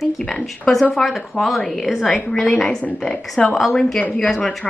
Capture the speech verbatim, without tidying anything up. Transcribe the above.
Thank you, Bench. But so far the quality is like really nice and thick. So I'll link it if you guys want to try.